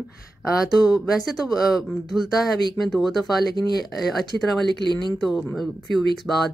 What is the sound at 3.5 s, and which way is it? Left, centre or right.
Speech, left.